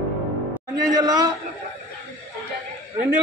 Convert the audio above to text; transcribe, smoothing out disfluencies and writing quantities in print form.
మన్యం జిల్లా.